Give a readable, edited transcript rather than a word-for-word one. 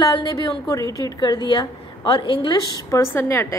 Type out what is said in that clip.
लाल ने भी उनको रिट्रीट कर दिया और इंग्लिश पर्सन ने अटैक।